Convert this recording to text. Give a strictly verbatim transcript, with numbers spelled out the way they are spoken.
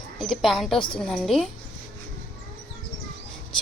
ఇది ప్యాంట్ వస్తుందండి.